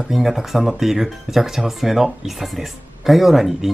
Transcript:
作品がたくさん載っているめちゃくちゃおすすめの一冊です。概要欄にリン